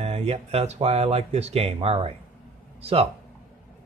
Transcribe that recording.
Yep, that's why I like this game. All right. So,